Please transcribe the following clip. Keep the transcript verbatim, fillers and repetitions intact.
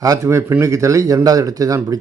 Hathway பின்னுக்கு தள்ளி இரண்டாவது இடத்தை தான் பிடித்தார்.